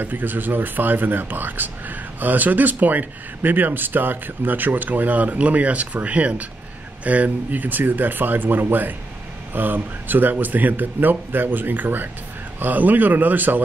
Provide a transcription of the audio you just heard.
Because there's another 5 in that box. So at this point, maybe I'm stuck, I'm not sure what's going on, and let me ask for a hint, and you can see that that 5 went away. So that was the hint that, nope, that was incorrect. Let me go to another cell.